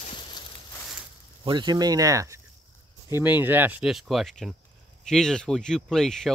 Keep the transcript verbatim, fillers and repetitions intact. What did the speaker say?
What does he mean, ask? He means ask this question. Jesus, would you please show